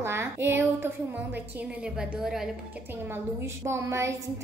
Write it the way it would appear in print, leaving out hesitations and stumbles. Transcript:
Lá. Eu tô filmando aqui no elevador, olha, porque tem uma luz. Bom, mas então.